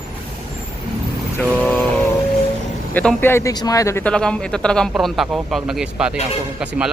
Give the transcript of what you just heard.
So itong PITX mga idol, ito talagang fronta ko pag nag-spotting ako kasi.